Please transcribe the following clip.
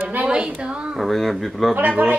अब यहाँ विप्लव।